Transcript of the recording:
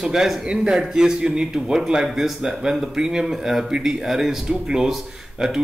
So guys, in that case you need to work like this, that when the premium PD array is too close to